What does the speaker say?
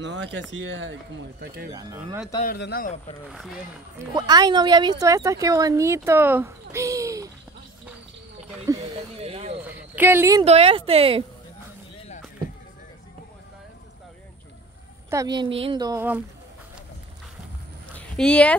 No, es que así es como está que no está ordenado, pero sí es. Ay, no había visto estas, qué bonito. Qué lindo este. Está bien lindo. Y